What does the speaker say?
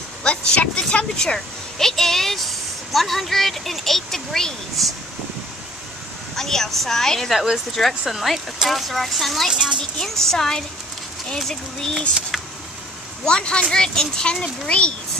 Let's check the temperature. It is 108 degrees on the outside. Okay, that was the direct sunlight. Okay. That was direct sunlight. Now the inside is at least 110 degrees.